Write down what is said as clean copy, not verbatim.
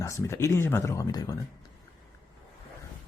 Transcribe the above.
낫습니다. 1인실만 들어갑니다. 이거는.